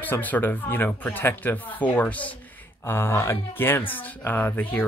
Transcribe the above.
Some sort of, you know, protective force against the hero.